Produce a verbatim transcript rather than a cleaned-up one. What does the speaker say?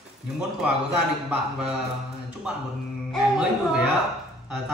Những món quà của gia đình bạn và chúc bạn một ngày mới vui vẻ. À,